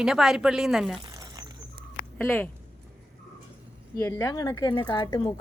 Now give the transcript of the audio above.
പിന്നെ പാരിപ്പള്ളിയും തന്നെ അല്ലേ? എല്ലാം കണക്ക് തന്നെ. കാട്ടുമുക്ക്.